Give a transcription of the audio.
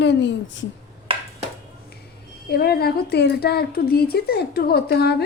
নিয়েছি। এবারে দেখো তেলটা একটু দিয়েছি তো, একটু হতে হবে।